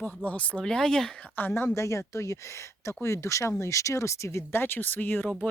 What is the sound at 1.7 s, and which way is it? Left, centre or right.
Speech, left.